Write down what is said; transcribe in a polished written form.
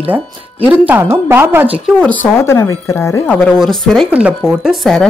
இருந்தாலும் பாபாஜிக்கு ஒரு சோதனை வைக்கிறாரு. அவரை ஒரு சிறைக்குள்ள போட்டு சிறை.